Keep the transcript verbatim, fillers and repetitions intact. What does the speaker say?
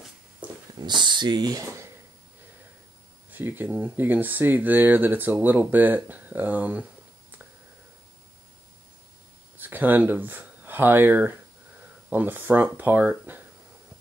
And see if you can you can see there that it's a little bit um, it's kind of higher on the front part.